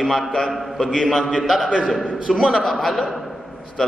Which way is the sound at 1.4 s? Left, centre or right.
Centre.